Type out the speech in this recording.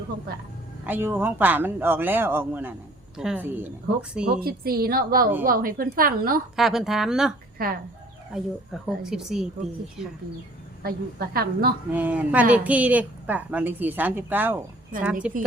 ของป้า อายุของป่ามันออกแล้วออกมื้อนั้นน่ะ64น่ะ 64 64เนาะเว้า แม่ เว้าให้เพิ่นฟังเนาะ ค่ะเพิ่นถามเนาะ ค่ะ อายุก็64 ปี 64 ค่ะ ปี อายุประคำเนาะ แม่น บ้านเลขที่เด้ป้า บ้านเลขที่39 บ้านเลขที่